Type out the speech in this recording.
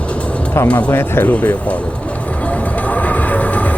ทำมาเพื่อให้ถ่ายรูปโดยเฉพาะเลย